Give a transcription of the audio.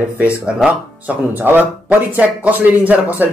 Face गर्न सक्नुहुन्छ। अब परीक्षा कसले लिन्छ र कसरी?